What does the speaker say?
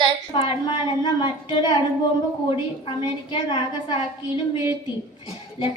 Fat Man എന്ന മറ്റൊരു അണുബോംബ് കൂടി അമേരിക്ക നാഗസാക്കിയിലും വീഴ്ത്തി.